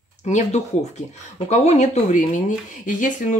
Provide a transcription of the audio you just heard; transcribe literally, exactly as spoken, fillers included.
Не в духовке. У кого нету времени, и если нужно